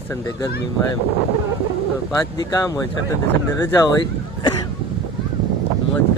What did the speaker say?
Sunday ગરમીમાં એમ તો 5 દી કામ હોય, સેટરડે સન્ડે રજા હોય, મોજ.